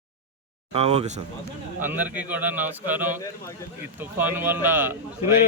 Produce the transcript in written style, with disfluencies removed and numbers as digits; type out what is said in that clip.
Okay sir. అందరికీ కూడా నమస్కారం. ఈ తుఫాను వల్ల.